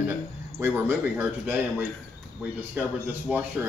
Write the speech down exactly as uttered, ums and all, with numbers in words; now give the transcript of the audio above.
We were moving her today and we, we discovered this washer.